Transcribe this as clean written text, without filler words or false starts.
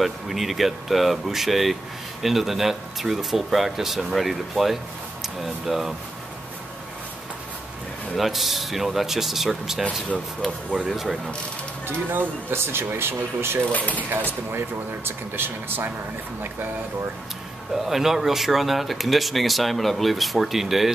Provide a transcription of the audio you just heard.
But we need to get Boucher into the net through the full practice and ready to play. And that's, you know, that's just the circumstances of what it is right now. Do you know the situation with Boucher, whether he has been waived or whether it's a conditioning assignment or anything like that? Or I'm not real sure on that. The conditioning assignment, I believe, is 14 days.